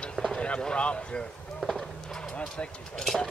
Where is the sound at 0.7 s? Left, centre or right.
Left.